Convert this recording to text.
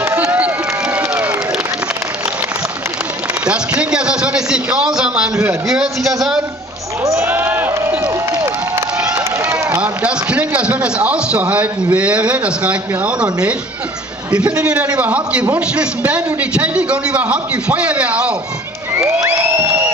Das klingt jetzt, als wenn es sich grausam anhört. Wie hört sich das an? Ja, das klingt, als wenn es auszuhalten wäre. Das reicht mir auch noch nicht. Wie findet ihr denn überhaupt die Wunschlistenband und die Technik und überhaupt die Feuerwehr auch?